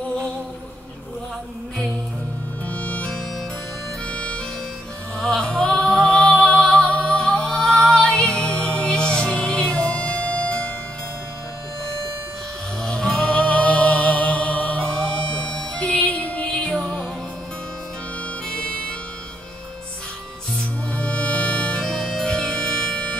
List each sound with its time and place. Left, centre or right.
2.6 s music: left
12.8 s music: centre
18.5 s music: centre
20.5 s music: left
21.9 s music: centre